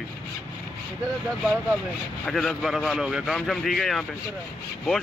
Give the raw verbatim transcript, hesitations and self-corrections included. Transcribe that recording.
इधर दस बारह साल हुए। अच्छा, दस बारह साल हो गए। काम शाम ठीक है यहाँ पे? बहुत।